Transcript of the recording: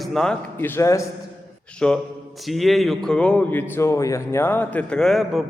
Знак і жест, що цією кров'ю цього ягняти треба.